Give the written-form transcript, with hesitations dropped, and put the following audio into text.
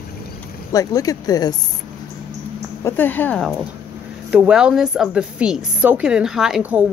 Like, look at this. What the hell? The wellness of the feet, soaking in hot and cold